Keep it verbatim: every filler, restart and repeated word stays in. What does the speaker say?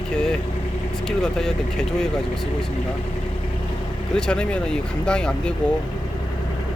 이렇게 스킬로다 타이어들 개조해 가지고 쓰고 있습니다. 그렇지 않으면 이 감당이 안 되고.